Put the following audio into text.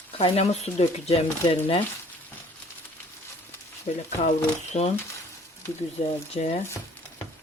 Kaynamış su dökeceğim üzerine. Şöyle kavrulsun bir güzelce.